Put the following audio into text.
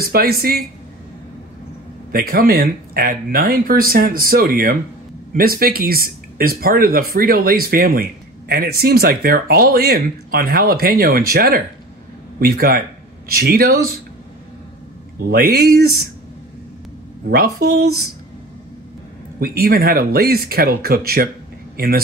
Spicy. They come in at 9% sodium. Miss Vickie's is part of the Frito-Lay's family, and it seems like they're all in on jalapeno and cheddar. We've got Cheetos, Lay's, Ruffles. We even had a Lay's kettle cooked chip in the